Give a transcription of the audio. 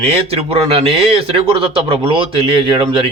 త్రిపురనని శ్రీ గురుదత్త ప్రభులు తెలియజేయడం జరిగింది.